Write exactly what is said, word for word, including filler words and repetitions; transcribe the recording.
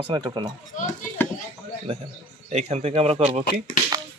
একটা নাও। দেখেন, এইখান থেকে আমরা করব কি?